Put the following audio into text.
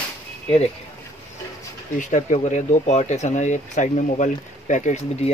ये देखिए इस टाइप के ऊपर ये दो पार्टीशन है, ये साइड में मोबाइल पैकेट्स भी दिए।